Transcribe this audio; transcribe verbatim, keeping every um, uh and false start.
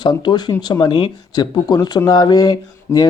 సంతోషించమని చెప్పుకొనుచున్నావే. నేను.